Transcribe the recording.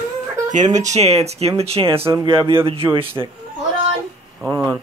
Give him a chance. Give him a chance. Let him grab the other joystick. Hold on. Hold on.